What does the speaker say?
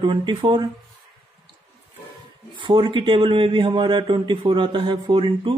24। 4 की टेबल में भी हमारा 24 आता है, 4 इंटू।